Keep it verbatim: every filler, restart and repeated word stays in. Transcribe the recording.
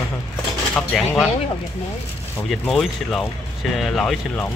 Hấp dẫn quá. Muối, hột vịt muối. Hột vịt muối, xin lộn, xin lỗi, xin lộn.